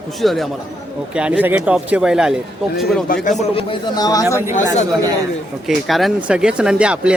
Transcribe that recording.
खुशी झाली आम्हाला. ओके, आणि सगळे टॉपचे बैल आले. टॉपची बैल होती, एक नंबर टॉप. ओके, कारण सगळेच नंदी आपले.